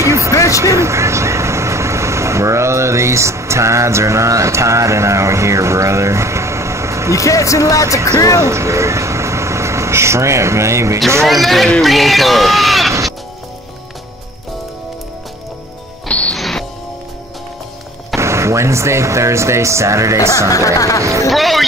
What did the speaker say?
You fishing? Brother, these tides are not tiding out here, brother. You catching lots of krill? Shrimp, maybe. Wednesday, Thursday, Saturday, Sunday. Bro,